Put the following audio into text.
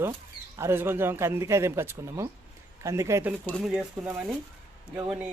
ఆ రోజు కొంచెం కందికాయ తెంపుకొచ్చుకున్నాము. కందికాయతో కుడుము చేసుకుందామని ఇంకా కొన్ని.